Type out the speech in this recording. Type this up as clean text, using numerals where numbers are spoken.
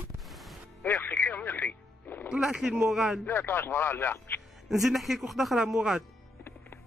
Merci كثير ميرسي. طلعت لي ال moral. لا طلعت moral لا. نزيد نحكي لك واحدة أخرى مراد.